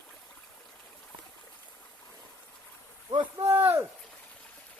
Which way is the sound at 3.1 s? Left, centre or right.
Right.